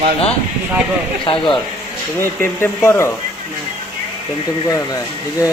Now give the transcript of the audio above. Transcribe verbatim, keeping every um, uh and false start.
হ্যাঁ, সাগর। সাগর, তুমি প্রেম টেম করো? প্রেম টেম করো না? এই যে।